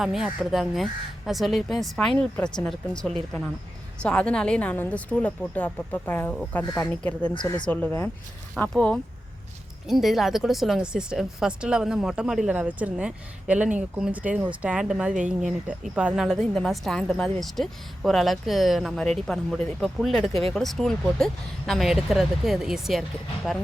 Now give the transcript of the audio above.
எல்லாமே அப்படி தாங்க. நான் சொல்லியிருப்பேன், ஸ்பைனல் பிரச்சனை இருக்குதுன்னு சொல்லியிருப்பேன் நான். ஸோ அதனாலே நான் வந்து ஸ்டூலை போட்டு அப்பப்போ உட்காந்து பண்ணிக்கிறதுன்னு சொல்லி சொல்லுவேன். அப்போது இந்த இதில் அது கூட சொல்லுவாங்க சிஸ்டர், ஃபஸ்ட்டெல்லாம் வந்து மொட்டை மாடியில் நான் வச்சுருந்தேன், எல்லாம் நீங்கள் குமிஞ்சிட்டே ஒரு ஸ்டாண்டு மாதிரி வைங்கன்னுட்டு. இப்போ அதனால தான் இந்த மாதிரி ஸ்டாண்டு மாதிரி வச்சுட்டு ஓரளவுக்கு நம்ம ரெடி பண்ண முடியுது. இப்போ புல் எடுக்கவே கூட ஸ்டூல் போட்டு நம்ம எடுக்கிறதுக்கு இது ஈஸியாக இருக்குது பாருங்கள்.